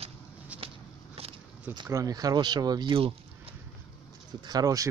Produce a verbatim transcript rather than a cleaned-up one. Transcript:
Тут, кроме хорошего view, тут хороший.